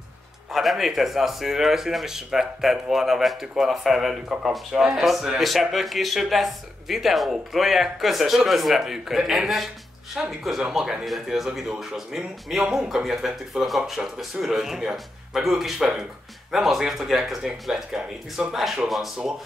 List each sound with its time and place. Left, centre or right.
0.5 s speech: centre